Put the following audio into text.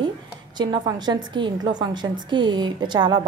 చిన్న ఫంక్షన్స్కి, ఇంట్లో ఫంక్షన్స్కి చాలా.